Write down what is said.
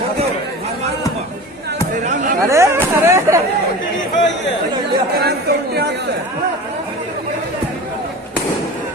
अरे अरे।